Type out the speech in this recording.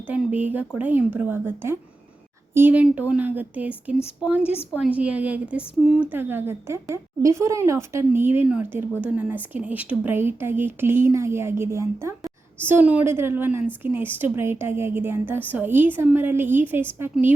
And ಬೇಗ ಕೂಡ improve ಆಗುತ್ತೆ. ಈವೆನ್ ಟೋನ್ ಆಗುತ್ತೆ, ಸ್ಕಿನ್ ಸ್ಪಾಂಜಿ ಸ್ಪಾಂಜಿಯಾಗಿ ಆಗುತ್ತೆ, ಸ್ಮೂತಾಗಿ ಆಗುತ್ತೆ. Before and after ನೀವೇ ನೋಡ್ತಿರ್ಬೋದು ನನ್ನ ಸ್ಕಿನ್ ಎಷ್ಟು ಬ್ರೈಟಾಗಿ ಕ್ಲೀನಾಗಿ ಆಗಿದೆ ಅಂತ. ಸೊ ನೋಡಿದ್ರಲ್ವ ನನ್ನ ಸ್ಕಿನ್ ಎಷ್ಟು ಬ್ರೈಟಾಗಿ ಆಗಿದೆ ಅಂತ. ಸೊ ಈ ಸಮ್ಮರಲ್ಲಿ ಈ ಫೇಸ್ ಪ್ಯಾಕ್ ನೀವು.